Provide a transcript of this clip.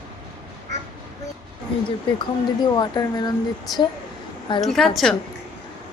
এই যে পেখম দিদি ওয়াটারমেলন দিচ্ছে আর কি খাচ্ছ?